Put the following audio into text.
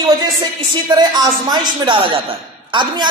वजह से किसी तरह आजमाइश में डाला जाता है। आदमी।